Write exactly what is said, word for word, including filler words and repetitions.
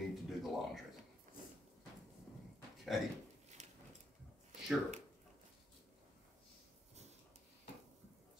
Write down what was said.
Need to do the laundry. Okay. Sure.